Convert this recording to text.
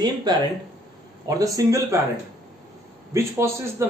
Same parent or the single parent which possesses the